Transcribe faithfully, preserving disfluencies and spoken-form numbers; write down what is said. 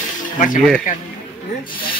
ये।